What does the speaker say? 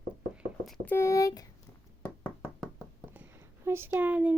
Tık tık. Hoş geldin.